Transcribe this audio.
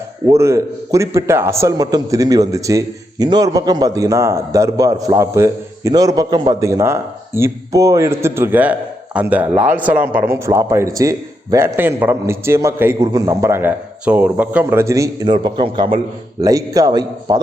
ஒரு குறிப்பிட்ட அசல் மட்டும் திரும்பி வந்துச்சு. இன்னொரு பக்கம் பார்த்தீங்கன்னா தர்பார் ஃப்ளாப்பு, இன்னொரு பக்கம் பார்த்தீங்கன்னா இப்போது எடுத்துகிட்டு இருக்க அந்த லால் சலாம் படமும் ஃப்ளாப் ஆகிடுச்சு. வேட்டையன் படம் நிச்சயமாக கை கொடுக்குன்னு நம்புகிறாங்க. ஸோ ஒரு பக்கம் ரஜினி, இன்னொரு பக்கம் கமல். லைக்காவை